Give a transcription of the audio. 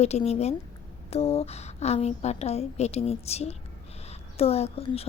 বেটে নেবেন। তো আমি পাটায় বেটে নিচ্ছি। তো এখন।